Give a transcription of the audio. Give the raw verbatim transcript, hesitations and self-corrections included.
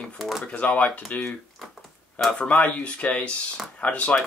For, because I like to do, uh, for my use case, I just like